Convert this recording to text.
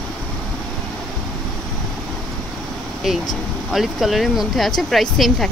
এই যে অলিভ কালারের মধ্যে আছে, প্রাইস সেম থাকে।